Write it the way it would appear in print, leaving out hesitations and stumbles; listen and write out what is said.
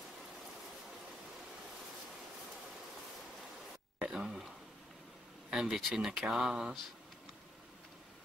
In between the cars.